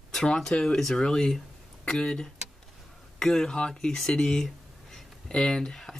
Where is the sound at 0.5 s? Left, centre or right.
Left.